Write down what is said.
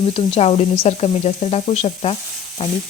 तुम्ही तुमच्या आवडीनुसार कमी जास्त टाकू शकता. आणि